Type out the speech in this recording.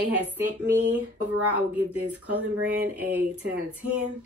They had sent me. Overall, I will give this clothing brand a 10 out of 10.